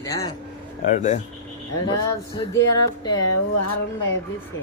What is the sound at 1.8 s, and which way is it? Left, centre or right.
Music, centre.